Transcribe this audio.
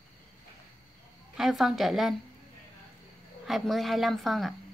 20 phân trở lên, 20 25 phân ạ.